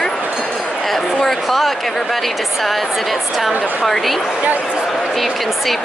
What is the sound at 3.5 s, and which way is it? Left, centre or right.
Speech, right.